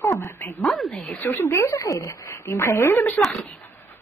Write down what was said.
Mijn man heeft zo zijn bezigheden, die hem geheel in beslag nemen.